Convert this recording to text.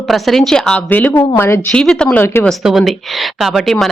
ప్రసరించే ఆ వెలుగు మన జీవితంలోకి వస్తూ ఉంది. కాబట్టి మన